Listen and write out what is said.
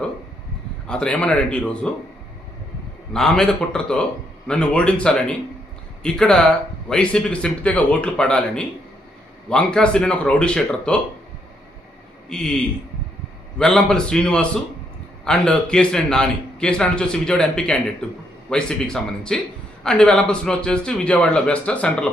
అతను ఏమన్నాడంటే, ఈరోజు నా మీద కుట్రతో నన్ను ఓడించాలని, ఇక్కడ వైసీపీకి సింపతిగా ఓట్లు పడాలని వంకా శ్రీని ఒక రౌడీ షీటర్తో ఈ వెల్లంపల్లి శ్రీనివాసు అండ్ కేశినేని నాని, కేశినేని వచ్చేసి విజయవాడ ఎంపీ క్యాండిడేట్ వైసీపీకి సంబంధించి, అండ్ వెల్లంపల్లి శ్రీనివాస్ వచ్చేసి విజయవాడలో వెస్ట్ సెంట్రల్.